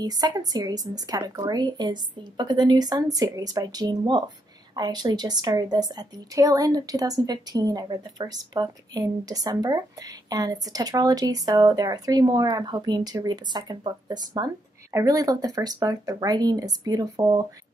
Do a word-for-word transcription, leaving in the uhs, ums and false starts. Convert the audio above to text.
The second series in this category is the Book of the New Sun series by Gene Wolfe. I actually just started this at the tail end of two thousand fifteen. I read the first book in December, and it's a tetralogy, so there are three more. I'm hoping to read the second book this month. I really love the first book. The writing is beautiful.